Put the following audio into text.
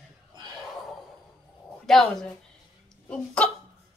That was a go.